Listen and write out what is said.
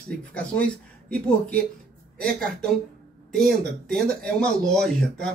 Especificações e porque é cartão Tenda. Tenda é uma loja, tá?